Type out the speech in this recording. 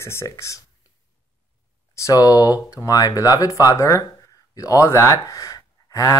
6. So, to my beloved father, with all that,